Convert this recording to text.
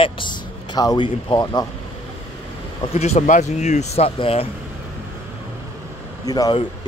Ex-cow eating partner. I could just imagine you sat there, you know,